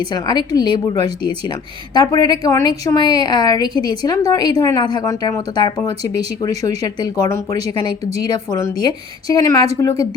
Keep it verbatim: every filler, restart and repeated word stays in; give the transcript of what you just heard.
দিয়েছিলাম আর একটু লেবুর রস দিয়েছিলাম। তারপরে এটাকে অনেক সময় রেখে দিয়েছিলাম, ধর এই ধরেন আধা ঘন্টার মতো। তারপর হচ্ছে বেশি করে সরিষার তেল গরম করে সেখানে একটু জিরা ফোড়ন দিয়ে সেখানে মাছগুলোকে।